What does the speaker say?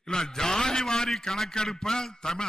இல்ல, ஜாதி வாரி கணக்கெடுப்ப தமிழ்.